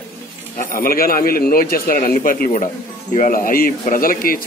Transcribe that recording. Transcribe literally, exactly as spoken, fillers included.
అమలుగానే హామీలు ఎన్నో ఇచ్చేస్తున్నారండి అన్ని పార్టీలు కూడా. ఇవాళ అవి ప్రజలకి.